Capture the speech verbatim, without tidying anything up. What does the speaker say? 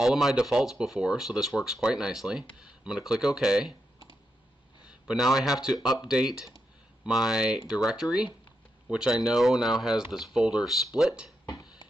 All of my defaults before, so this works quite nicely. I'm gonna click OK. But now I have to update my directory, which I know now has this folder split.